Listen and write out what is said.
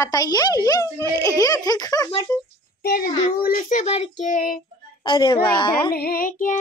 आता ये देखो। तेरे धूल से भर के। अरे वाह। है क्या?